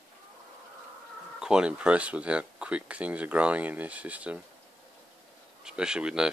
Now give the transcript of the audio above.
Quite impressed with how quick things are growing in this system, especially with no